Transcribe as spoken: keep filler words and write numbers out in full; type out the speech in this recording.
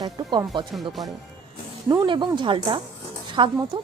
একটু কম পছন্দ করে। নুন এবং ঝালটা স্বাদ মতো।